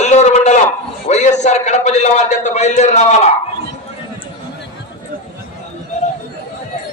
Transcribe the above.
అల్లూరు మండలం వైఎస్ఆర్ కడప జిల్లా వారి జత బయలుదేరి రావాలా.